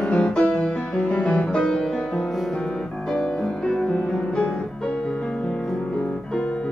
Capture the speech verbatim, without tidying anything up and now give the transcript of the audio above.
(no speech)